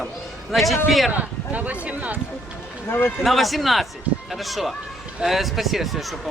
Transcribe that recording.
Значит, первое. На 18. На 18. Хорошо. Спасибо, что.